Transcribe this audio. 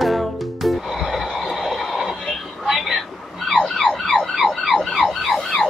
Out.